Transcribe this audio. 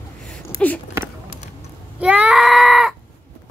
Ya.